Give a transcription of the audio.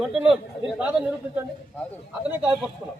అంటున్నాను, మీరు కాదని నిరూపించండి. అతనే గాయపరుచుకున్నాడు.